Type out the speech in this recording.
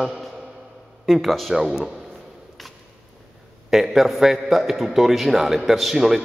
In classe A1. È perfetta e tutta originale, persino le